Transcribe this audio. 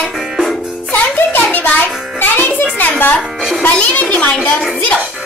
17 can divide 986 number by leaving remainder 0.